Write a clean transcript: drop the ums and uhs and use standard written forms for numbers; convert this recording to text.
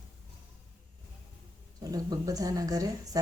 તો લગભગ બધાના ઘરે.